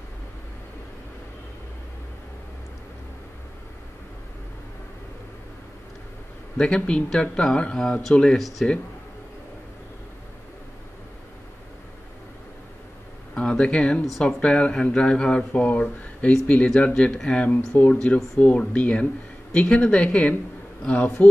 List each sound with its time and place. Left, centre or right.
6.6 s speech: centre
13.3 s speech: centre